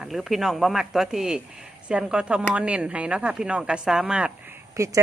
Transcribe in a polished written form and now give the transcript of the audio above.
หรือพี่น้องบ่มักตัวที่เซียนกทมเน้นให้เนาะค่ะพี่น้องก็สามารถพิจ